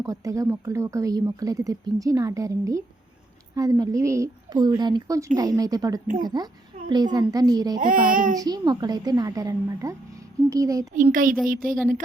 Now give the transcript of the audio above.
కొత్తగా మొక్కలు ఒక 1000 మొక్కలు అయితే తెప్పించి నాటారండి. అది మళ్ళీ పూయడానికి కొంచెం టైం అయితే పడుతుంది కదా. ప్లేస్ అంతా నీరైతే పారించి మొక్కలైతే నాటారనమాట. ఇంకా ఇదైతే కనుక.